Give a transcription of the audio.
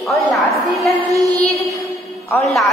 और ला से लकीर और ला।